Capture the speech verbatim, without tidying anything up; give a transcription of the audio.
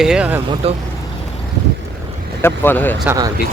હે હવે મોટો ટપવાનો હે શાંતિ.